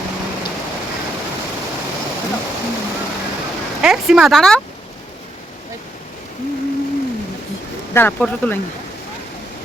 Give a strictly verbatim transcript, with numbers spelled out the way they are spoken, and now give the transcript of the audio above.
এ সীমা দাঁড়াও, দাঁড়া, ফটো তুলে।